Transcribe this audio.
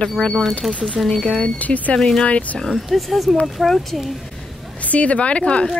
Of red lentils is any good. $2.79. So this has more protein. See, the Vitacost.